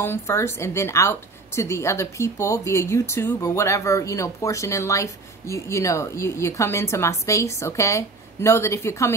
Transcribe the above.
First and then out to the other people via YouTube or whatever, you know, portion in life, you come into my space, okay? Know that if you're coming